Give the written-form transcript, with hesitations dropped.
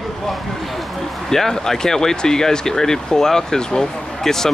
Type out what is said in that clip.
Yeah, I can't wait till you guys get ready to pull out, because we'll get some.